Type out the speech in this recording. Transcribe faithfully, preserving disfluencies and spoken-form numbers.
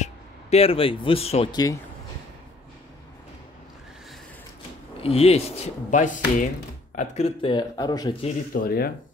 Первый высокий. Есть бассейн, открытая хорошая территория.